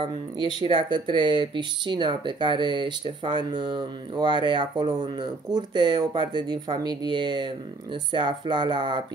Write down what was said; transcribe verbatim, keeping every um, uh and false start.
ieșirea către piscina pe care Ștefan o are acolo în curte. O parte din familie se afla la